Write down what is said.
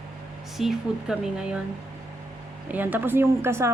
Seafood kami ngayon. Ayan, tapos yung kasama